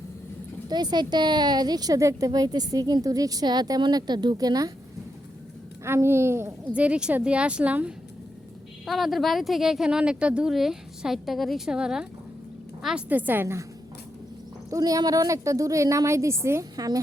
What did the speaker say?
তো এই সাইডটা রিক্সা দেখতে পাইতেছি, কিন্তু রিক্সা তেমন একটা ঢুকে না। আমি যে রিক্সা দিয়ে আসলাম, তো আমাদের বাড়ি থেকে এখানে অনেকটা দূরে, 60 টাকা রিক্সা ভাড়া, আসতে চায় না। তো উনি আমার অনেকটা দূরে নামাই দিছে। আমি।